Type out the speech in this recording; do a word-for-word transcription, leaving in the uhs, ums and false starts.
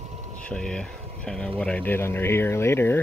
Show you kind of what I did under here later.